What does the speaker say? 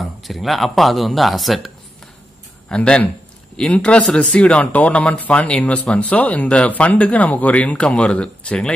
சரிங்களா? அப்போ அது வந்து asset. And then interest received on tournament fund investment. So இந்த ஃபண்டுக்கு நமக்கு ஒரு இன்கம் வருது, சரிங்களா?